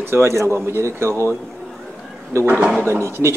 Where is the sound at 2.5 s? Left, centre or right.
Right.